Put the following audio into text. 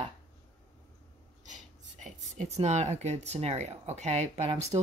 It's not a good scenario, okay? But I'm still